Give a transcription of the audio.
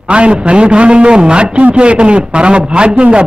ఆయన సన్నిధానంలో నాట్యం చేయటమే పరమ భాగ్యంగా.